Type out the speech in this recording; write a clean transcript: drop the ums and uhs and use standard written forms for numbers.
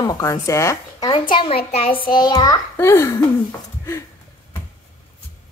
も完成？どんちゃんも完成よ。